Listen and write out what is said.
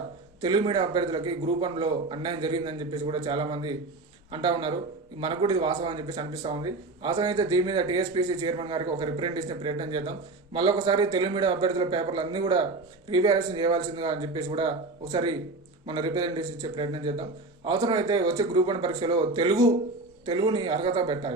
Telugu medium అభ్యర్థులకి group 1లో అన్యాయం జరిగిందని చెప్పేసి కూడా చాలామంది అంటా ఉన్నారు. మనకు కూడా ఇది వాస్తవం అని చెప్పేసి అనిపిస్తూ ఉంది. అవసరమైతే దీని మీద టీఎస్పీఎస్సీ చైర్మన్ గారికి ఒక రిప్రజెంటేషన్ ప్రయత్నం చేద్దాం. మళ్ళొకసారి తెలుగు మీడియం అభ్యర్థుల పేపర్లు అన్నీ కూడా రీవాల్యుయేషన్ చేయవలసిందిగా అని చెప్పేసి కూడా ఒకసారి మన రిప్రజెంటేషన్ ఇచ్చే ప్రయత్నం చేద్దాం. అవసరమైతే వచ్చే గ్రూప్ 1 పరీక్షలో తెలుగుని అర్హత పెట్టాలి.